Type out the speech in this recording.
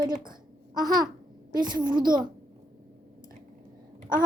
Çocuk. Aha. Birisi vurdu. Aha.